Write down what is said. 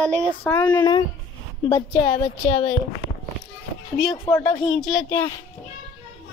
के सामने ना बच्चा है, बच्चा भाई। अभी एक फोटो खींच लेते हैं।